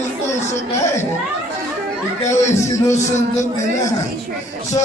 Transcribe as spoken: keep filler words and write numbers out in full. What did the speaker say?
Tusok ka eh. Ikaw ay sinusundot nila. So,